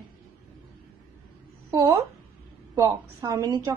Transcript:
4 box. How many